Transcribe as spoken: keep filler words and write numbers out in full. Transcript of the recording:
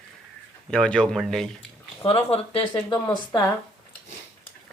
या जेवक मंडळी. खरोखर टेस्ट एकदम मस्त हा.